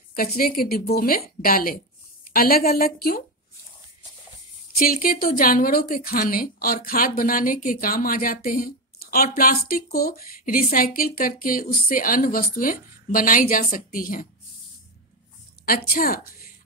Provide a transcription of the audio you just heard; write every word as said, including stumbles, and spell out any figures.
कचरे के डिब्बों में डालें। अलग अलग क्यों? छिलके तो जानवरों के खाने और खाद बनाने के काम आ जाते हैं और प्लास्टिक को रिसाइकिल करके उससे अन्य वस्तुएं बनाई जा सकती हैं। अच्छा।